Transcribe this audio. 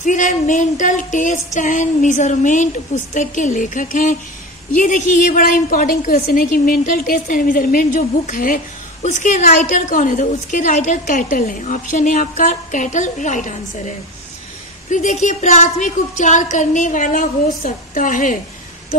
फिर है mental test and measurement पुस्तक के लेखक हैं। ये देखिए, ये बड़ा इंपॉर्टेंट क्वेश्चन है कि mental test and measurement जो बुक है उसके राइटर कौन है, तो उसके राइटर कैटल है। ऑप्शन है आपका cattle right answer है। फिर देखिए, प्राथमिक उपचार करने वाला हो सकता है, तो